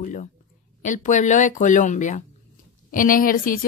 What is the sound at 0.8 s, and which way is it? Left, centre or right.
Speech, left.